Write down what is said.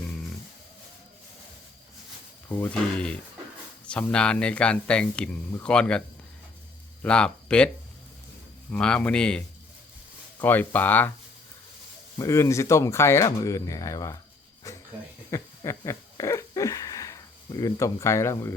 ผู้ที่ชำนาญในการแต่งกิน มื้อก่อนก็ลาบเป็ด มามื้อนี้ก้อยปลา มื้ออื่นสิต้มไข่แล้ว มื้ออื่นนี่อ้ายว่า มื้ออื่นต้มไข่แล้ว มื้ออื่น.